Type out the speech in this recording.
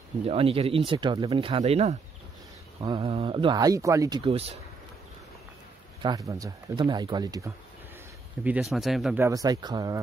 अनि के अरे इन्सेक्टहरूले पनि खाँदैन। एकदम हाई क्वालिटीको काठ भन्छ, एकदमै हाई क्वालिटीको। विदेशमा चाहिँ एकदम व्यावसायिक।